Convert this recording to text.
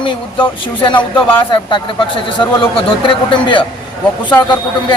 आम्ही शिवसेना उद्धव बाळासाहेब ठाकरे पक्षाचे सर्व लोक, धोत्रे कुटुंबीय व कुसाळकर कुटुंबीय.